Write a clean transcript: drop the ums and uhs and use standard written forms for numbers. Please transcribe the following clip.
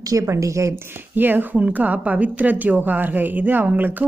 முக்கிய பண்டிகை. யஹ் உன்கா பவித்ர தியோகார் ஹை. இது அவங்களுக்கு.